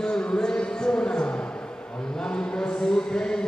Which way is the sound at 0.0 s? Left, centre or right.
Left.